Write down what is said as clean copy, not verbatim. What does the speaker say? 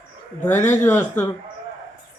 Drainage వ్యవస్థ.